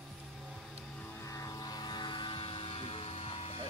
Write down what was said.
(no speech)